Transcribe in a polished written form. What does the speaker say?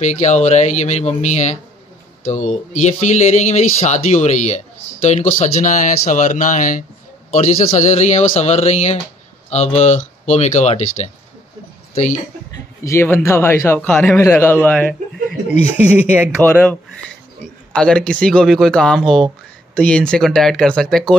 पे क्या हो रहा है, ये मेरी मम्मी है, तो ये फील ले रही है कि मेरी शादी हो रही है, तो इनको सजना है, संवरना है, और जिसे सज रही है वो संवर रही हैं। अब वो मेकअप आर्टिस्ट है। तो ये बंदा भाई साहब खाने में लगा हुआ है। ये है गौरव। अगर किसी को भी कोई काम हो तो ये इनसे कांटेक्ट कर सकते हैं। कोई।